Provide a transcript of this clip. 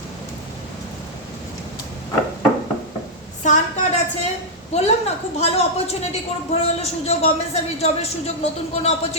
Sun card আছে, বললাম না খুব ভালো অপরচুনিটি, খুব ভালো সুযোগ, গভর্নমেন্ট সার্ভিস জবের সুযোগ, নতুন কোনো অপরচুনিটি।